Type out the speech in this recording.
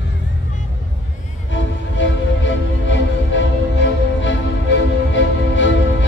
(no speech)